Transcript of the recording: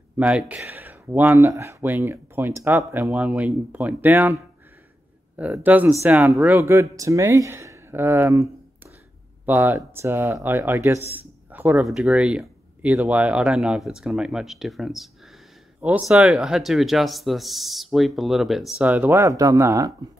Make one wing point up and one wing point down. It doesn't sound real good to me, but I guess a quarter of a degree either way. I don't know if it's going to make much difference. Also, I had to adjust the sweep a little bit. So the way I've done that